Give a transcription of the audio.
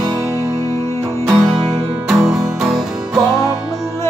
บอกมันเล